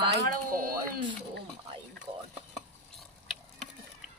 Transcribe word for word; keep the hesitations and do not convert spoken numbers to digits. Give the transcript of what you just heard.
My God, oh my God.